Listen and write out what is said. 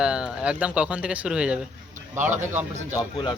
একদম কখন থেকে শুরু হয়ে যাবে? 12টা থেকে কম্পিটিশন চালু।